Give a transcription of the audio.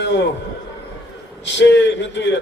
She Metuye.